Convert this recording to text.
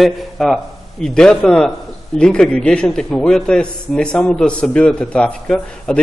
Идеята на Link Aggregation технологията е не само да събирате трафика, а да